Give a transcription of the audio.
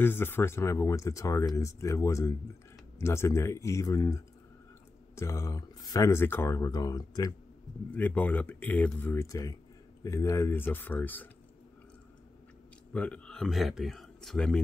This is the first time I ever went to Target and there wasn't nothing there. Even the fantasy cards were gone. They bought up everything, and that is a first. But I'm happy. So that means